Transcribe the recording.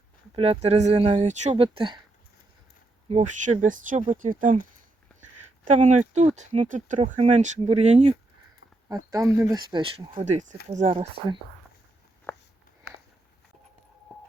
Купляти резинові чоботи, бо що без чоботів там. Та воно й тут, ну тут трохи менше бур'янів, а там небезпечно ходити по зарослям.